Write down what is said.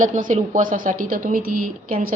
नसेल उपवासासाठी तर तुम्ही ती कॅन्सल.